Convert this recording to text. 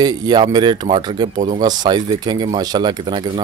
ये आप मेरे टमाटर के पौधों का साइज़ देखेंगे, माशाल्लाह कितना कितना।